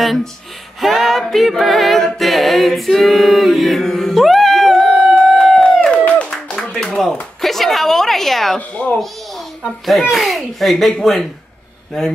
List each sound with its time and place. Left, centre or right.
0.0 s speech: centre
2.1 s a capella: centre
6.3 s clapping: centre
7.4 s a sound: centre
8.5 s speech: left
9.6 s speech: centre